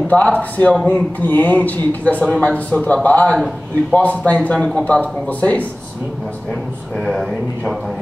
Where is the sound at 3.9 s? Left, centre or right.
Centre.